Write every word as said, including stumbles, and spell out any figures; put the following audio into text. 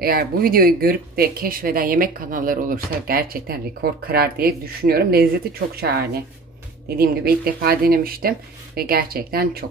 Eğer bu videoyu görüp de keşfeden yemek kanalları olursa gerçekten rekor kırar diye düşünüyorum. Lezzeti çok şahane. Dediğim gibi ilk defa denemiştim ve gerçekten çok.